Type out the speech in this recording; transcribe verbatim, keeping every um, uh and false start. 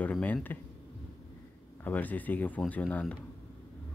Anteriormente, a ver si sigue funcionando.